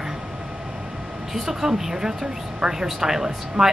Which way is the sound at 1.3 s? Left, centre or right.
Centre.